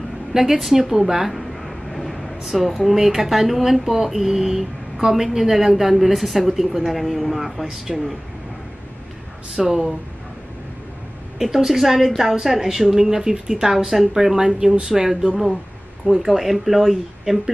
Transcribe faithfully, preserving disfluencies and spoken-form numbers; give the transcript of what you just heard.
Nagets nyo po ba? So, kung may katanungan po, i-comment nyo na lang down below, sasagutin ko na lang yung mga question nyo. So, itong six hundred thousand, assuming na fifty thousand per month yung sweldo mo, kung ikaw employee, employee.